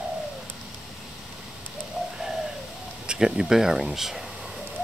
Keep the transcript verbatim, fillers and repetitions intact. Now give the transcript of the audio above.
To get your bearings.